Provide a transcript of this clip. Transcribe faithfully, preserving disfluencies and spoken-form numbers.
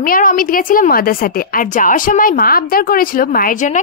আমি আর অমিত গেছিলাম মাদ্রাসাতে, আর যাওয়ার সময় মা আবদার করেছিল মায়ের জন্য।